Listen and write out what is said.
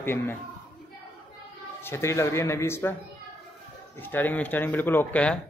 में छतरी लग रही है नवी इस पर। स्टीयरिंग बिल्कुल ओके है।